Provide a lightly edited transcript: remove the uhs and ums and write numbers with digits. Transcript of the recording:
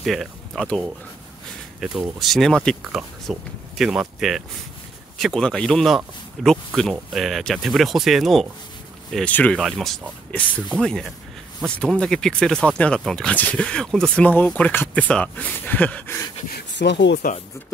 、あと、シネマティックか、そう、っていうのもあって、結構なんかいろんなロックの、じゃあ手ブレ補正の、種類がありました。え、すごいね。マジどんだけピクセル触ってなかったのって感じ。ほんとスマホこれ買ってさ、スマホをさ、ずっと